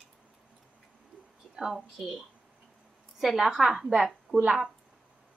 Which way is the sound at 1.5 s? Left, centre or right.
Centre.